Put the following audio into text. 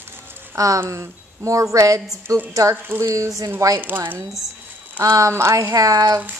More reds, dark blues, and white ones. I have